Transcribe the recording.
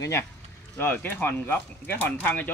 Nha. Rồi cái hòn góc, cái hòn thân ở chỗ.